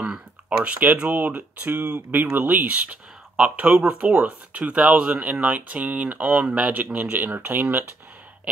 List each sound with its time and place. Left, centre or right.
0.5 s speech: right